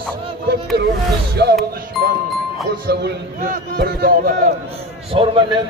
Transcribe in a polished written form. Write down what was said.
Ko'p yurur bisyor dushman bo'lsa bir dona ham. So'rma men.